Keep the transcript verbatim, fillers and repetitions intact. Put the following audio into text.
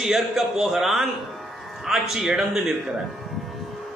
ஏற்க போகிறான், ஆட்சி இழந்து நிற்கிறார்.